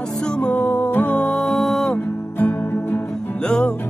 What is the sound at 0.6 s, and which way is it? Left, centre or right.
Music, left.